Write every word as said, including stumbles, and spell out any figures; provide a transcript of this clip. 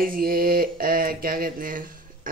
ये आ, क्या कहते हैं।